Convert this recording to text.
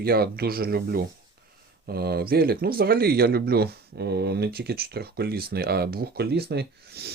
Я дуже люблю велик. Ну, взагалі, я люблю не тільки чотирьохколісний, а двохколісний.